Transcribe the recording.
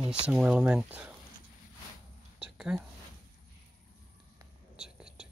Nisam u elementu. Čekaj. Čekaj, čekaj.